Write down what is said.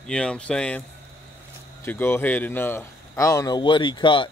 You know what I'm saying? To go ahead and I don't know what he caught.